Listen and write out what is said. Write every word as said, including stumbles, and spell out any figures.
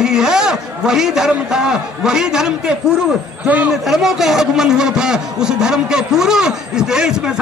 है, वही धर्म था, वही धर्म के पूर्व जो इन धर्मों का आगमन हुआ था, उस धर्म के पूर्व इस देश में।